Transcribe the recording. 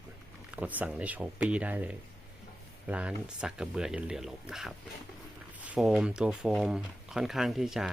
กดสั่งใน Shopee ได้เลย ร้านสักกระเบือยันเรือรบนะครับ โฟมตัวโฟมค่อนข้างที่จะ